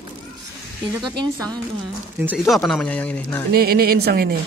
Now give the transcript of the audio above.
Di dekat insang itu mah. Itu apa namanya yang ini? Nah, Ini insang ini.